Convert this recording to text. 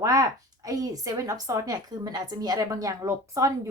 ว่าไอ้ Seven of Swords เนี่ยคือมันอาจจะมีอะไรบางอย่างหลบซ่อนอยู่